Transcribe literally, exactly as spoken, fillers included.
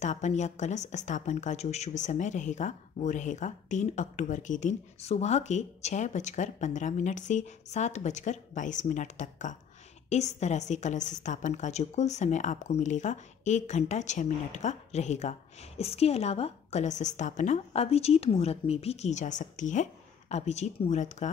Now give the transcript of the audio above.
स्थापन या कलश स्थापन का जो शुभ समय रहेगा वो रहेगा तीन अक्टूबर के दिन सुबह के छः बजकर पंद्रह मिनट से सात बजकर बाईस मिनट तक का। इस तरह से कलश स्थापन का जो कुल समय आपको मिलेगा एक घंटा छः मिनट का रहेगा। इसके अलावा कलश स्थापना अभिजीत मुहूर्त में भी की जा सकती है। अभिजीत मुहूर्त का।